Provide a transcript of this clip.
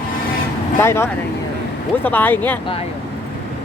ได้เนาะ ได้อย่างเงี้ย โอ้ยสบายอย่างเงี้ย สบายอยู่